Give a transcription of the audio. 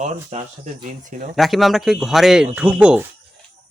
যার সাথে জিন ছিল। রাকিব, আমরা কি ওই ঘরে ঢুকবো?